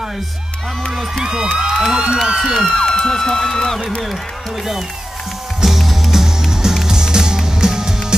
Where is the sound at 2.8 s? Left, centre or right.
Centre.